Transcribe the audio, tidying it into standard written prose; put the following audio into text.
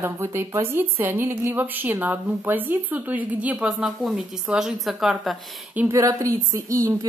В этой позиции они легли вообще на одну позицию, то есть где познакомитесь, ложится карта императрицы и императора.